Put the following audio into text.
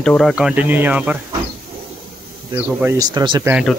हो रहा कंटिन्यू यहाँ पर। देखो भाई इस तरह से पेंट होता।